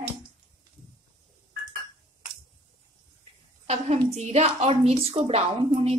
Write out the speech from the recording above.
अब हम जीरा और मिर्च को ब्राउन होने